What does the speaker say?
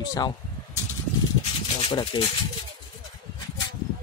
Sau sau có đặc biệt.